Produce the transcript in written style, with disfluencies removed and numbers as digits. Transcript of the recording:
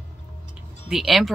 The Emperor.